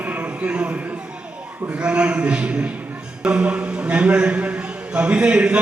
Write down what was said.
പ്രവർത്തിക്കുന്നവർക്ക് കൊടുക്കാനാണ് ഉദ്ദേശിക്കുന്നത്. ഞങ്ങൾ കവിത എഴുതാൻ.